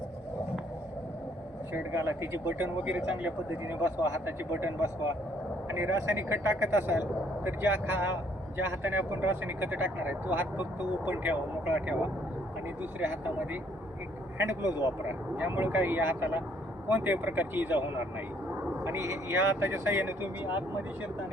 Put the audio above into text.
Shirt घाला, त्याचे button वगैरे चांगल्या पद्धतीने बसवा, हाताचे बटन बसवा. आणि रासायनिक खत टाकत असाल तर ज्या हाताने आपण रासायनिक खतं टाकणार आहे तो हात फक्त ओपन ठेवा, मोकळा ठेवा आणि दुसऱ्या हातामध्ये एक हँड ग्लोव्ज वापरा, ज्यामुळे काही या हाताला कोणत्याही प्रकारची इजा होणार नाही. आणि ह्या हाताच्या साह्याने तुम्ही आतमध्ये शिरताना.